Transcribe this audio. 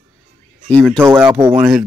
He even told Alpo one of his